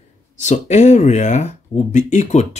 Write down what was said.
So area will be equal